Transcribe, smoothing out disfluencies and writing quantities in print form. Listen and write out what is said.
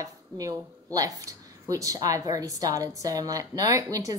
mil left, which I've already started. So I'm like, no, winter's